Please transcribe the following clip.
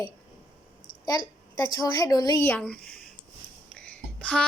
แล้วจะโชว์ให้ดูหรือยัง พอ